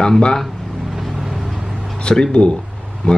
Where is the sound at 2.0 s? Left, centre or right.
Left.